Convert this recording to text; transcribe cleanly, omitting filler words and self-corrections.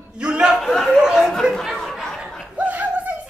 You left the door open! Well, how was I